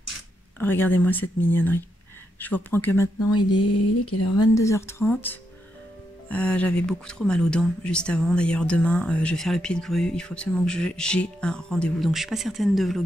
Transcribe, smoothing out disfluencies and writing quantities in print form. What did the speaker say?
Regardez-moi cette mignonnerie. Je vous reprends que maintenant, il est quelle heure? 22h30. J'avais beaucoup trop mal aux dents juste avant. D'ailleurs, demain, je vais faire le pied de grue. Il faut absolument que j'ai un rendez-vous. Donc, je suis pas certaine de vlogger.